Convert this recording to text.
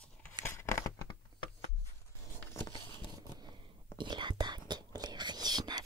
Il attaque les riches.